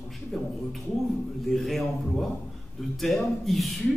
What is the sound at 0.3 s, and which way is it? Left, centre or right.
Speech, centre.